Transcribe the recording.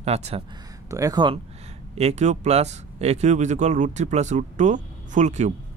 আচ্ছা, তো এখন a cube plus a cube is equal root three plus root two full cube.